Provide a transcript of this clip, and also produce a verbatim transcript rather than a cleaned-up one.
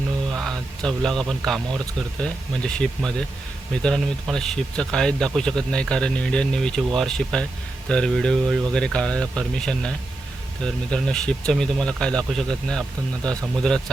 आजचा व्लॉग आपण कामावरच करतो आहे, म्हणजे शिपमध्ये. मित्रांनो, मी तुम्हाला शिपचं काहीच दाखवू शकत नाही, कारण इंडियन नेव्हीची वॉरशिप आहे, तर व्हिडिओ वगैरे काढायला परमिशन नाही. तर मित्रांनो, शिपचं मी तुम्हाला काय दाखवू शकत नाही. आपण आता समुद्रात.